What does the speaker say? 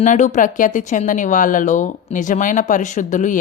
ఎన్నడూ ప్రఖ్యాతి చెందని వాళ్ళలో నిజమైన పరిశుద్ధులు.